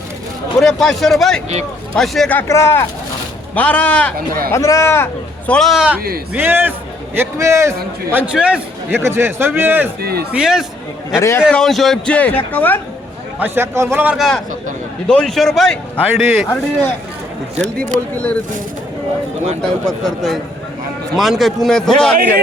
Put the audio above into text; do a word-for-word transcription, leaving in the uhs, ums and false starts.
पुरे पाचशे रुपये, पाचशे एक, अकरा, बारा, पंधरा, सोळा, वीस, एकवीस, पंचवीस, एकच आहे, सव्वीस, तीस. अरे, एक्कावन्न शोएबचे. एक्कावन्न, पाचशे एक्कावन्न. बोला बरं का. हे दोनशे रुपये. I D. RD. जल्दी बोल के रे तू, बहुत टाइम पास करताय. मान काय तू नाही.